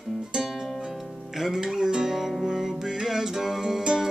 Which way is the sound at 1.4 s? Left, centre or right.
Centre.